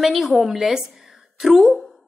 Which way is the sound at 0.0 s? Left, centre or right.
Centre.